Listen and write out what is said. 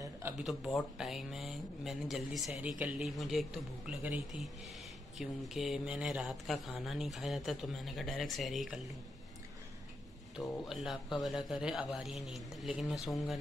अभी तो बहुत टाइम है, मैंने जल्दी सहरी कर ली। मुझे एक तो भूख लग रही थी क्योंकि मैंने रात का खाना नहीं खाया था, तो मैंने कहा डायरेक्ट सहरी कर लूँ। तो अल्लाह आपका भला करे। अब आ रही है नींद, लेकिन मैं सोऊंगा।